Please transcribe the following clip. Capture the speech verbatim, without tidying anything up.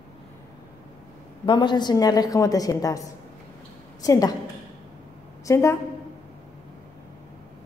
Vamos a enseñarles cómo te sientas. Sienta. Sienta.